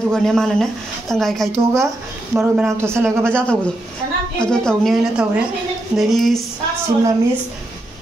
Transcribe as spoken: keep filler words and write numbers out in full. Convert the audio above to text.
ꯑꯗꯨꯒꯅꯦ ꯃꯥꯅꯅꯦ ꯇꯪꯈꯥꯏ ꯈꯥꯏꯗꯣꯛꯑꯒ ꯃꯔꯣꯏ ꯃꯔꯥꯡ ꯇꯣꯠꯁꯜꯂꯒ ꯕꯖꯥ ꯇꯧꯕꯗꯣ ꯑꯗꯨ ꯇꯧꯅꯤ ꯍꯥꯏꯅ ꯇꯧꯔꯦ꯫ ꯑꯗꯩꯗꯤ ꯁꯤꯝꯂꯥ ꯃꯤꯔꯆ।